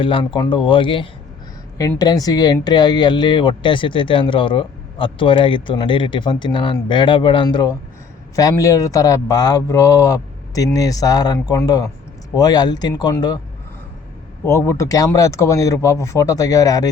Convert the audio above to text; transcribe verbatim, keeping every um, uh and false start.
ಇಲ್ಲ ಅಂದ್ಕೊಂಡು ಹೋಗಿ ಎಂಟ್ರೆನ್ಸಿಗೆ ಎಂಟ್ರಿ ಆಗಿ ಅಲ್ಲಿ ಹೊಟ್ಟೆ ಹಸಿತೈತೆ ಅಂದರು ಅವರು. ಹತ್ತುವರೆ ಆಗಿತ್ತು. ನಡೀರಿ ಟಿಫನ್ ತಿನ್ನೋಣ, ಬೇಡ ಬೇಡ ಅಂದರು. ಫ್ಯಾಮ್ಲಿಯವ್ರ ಥರ ಬಾ ಬ್ರೋ ತಿನ್ನಿ ಸಾರ್ ಅಂದ್ಕೊಂಡು ಹೋಗಿ ಅಲ್ಲಿ ತಿಂದ್ಕೊಂಡು ಹೋಗ್ಬಿಟ್ಟು ಕ್ಯಾಮ್ರಾ ಎತ್ಕೊಬಂದಿದ್ರು ಪಾಪ, ಫೋಟೋ ತೆಗಿಯೋರು ಯಾರು.